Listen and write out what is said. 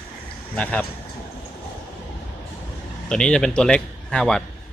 นะครับ ตัวนี้จะเป็นตัวเล็ก 5 วัตต์